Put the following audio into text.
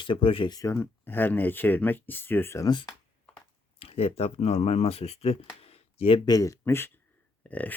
İşte projeksiyon, her neye çevirmek istiyorsanız, laptop, normal masaüstü diye belirtmiş.